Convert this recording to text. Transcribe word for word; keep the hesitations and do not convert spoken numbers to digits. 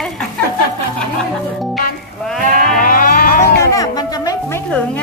ว้าว เพราะไม่งั้นอ่ะมันจะไม่ไม่ถึงไง